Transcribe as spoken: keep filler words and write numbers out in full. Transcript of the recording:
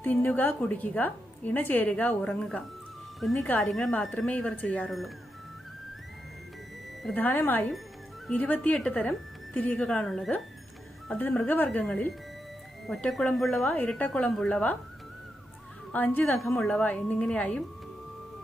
തിന്നുക, കുടിക്കുക, ഇണചേരുക, ഉറങ്ങുക എന്നീ കാര്യങ്ങൾ മാത്രമേ ഇവർ ചെയ്യാറുള്ളൂ. പ്രധാനമായും ഇരുപത്തിയെട്ട് തരം തിരികകളാണുള്ളത്. അതിൽ മൃഗവർഗങ്ങളിൽ ഒറ്റക്കുളമ്പുള്ളവ, ഇരട്ടക്കുളമ്പുള്ളവ, അഞ്ച് നഖമുള്ളവ എന്നിങ്ങനെയായും.